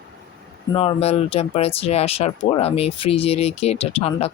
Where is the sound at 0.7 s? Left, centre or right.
Centre.